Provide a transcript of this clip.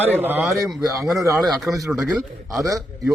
ആരെയും അങ്ങനെ ഒരാളെ ആക്രമിച്ചിട്ടുണ്ടെങ്കിൽ അത്.